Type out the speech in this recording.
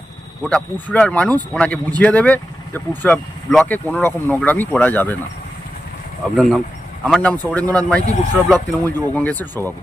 গোটা পুরশুড়ার মানুষ ওনাকে বুঝিয়ে দেবে যে পুরশুড়া ব্লকে কোনো রকম নোংরামি করা যাবে না। আপনার নাম? আমার নাম সৌরেন্দ্রনাথ মাইতি, পুরশুড়া ব্লক তৃণমূল যুব কংগ্রেসের সভাপতি।